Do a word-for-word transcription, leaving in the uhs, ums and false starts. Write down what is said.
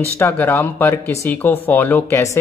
Instagram पर किसी को फॉलो कैसे।